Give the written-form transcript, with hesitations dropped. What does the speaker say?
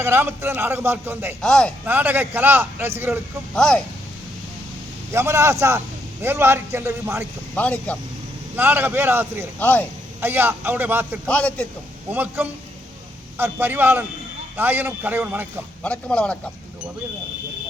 கிராமத்தில் நாடகம் பார்க்க வந்தேன். நாடக கலா ரசிகர்களுக்கும் யமனாசான் மேல்வாரி சென்ற மாணிக்கம் மாணிக்கம் நாடக பேராசிரியர் ஐயா அவருடைய பாதத்திற்கும் உமக்கும் அற்பரிவாளன் நாயனும் கடைவன் வணக்கம். வணக்கம் வணக்கம்.